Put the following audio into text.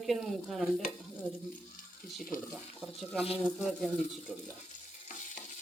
മൂക്കാനുണ്ട്, ഒരു തിരിച്ചിട്ട് കൊടുക്കാം. കുറച്ചൊക്കെ അമ്മ മൂത്തതൊക്കെ ഒന്ന് തിരിച്ചിട്ട് കൊടുക്കാം.